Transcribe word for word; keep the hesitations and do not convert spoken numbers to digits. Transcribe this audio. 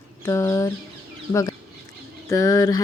तर बघा, तर.